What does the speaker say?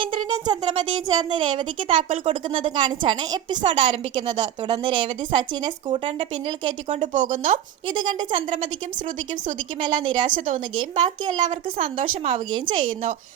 ഇന്ദ്രനും ചന്ദ്രമതിയും ചേർന്ന് രേവതിക്ക് താക്കോൽ കൊടുക്കുന്നത് കാണിച്ചാണ് എപ്പിസോഡ് ആരംഭിക്കുന്നത്. തുടർന്ന് രേവതി സച്ചിനെ സ്കൂട്ടറിന്റെ പിന്നിൽ കയറ്റിക്കൊണ്ട് പോകുന്നു. ഇത് കണ്ട് ചന്ദ്രമതിക്കും ശ്രുതിക്കും ശ്രുതിക്കുമെല്ലാം നിരാശ തോന്നുകയും ബാക്കി എല്ലാവർക്കും സന്തോഷമാവുകയും ചെയ്യുന്നു.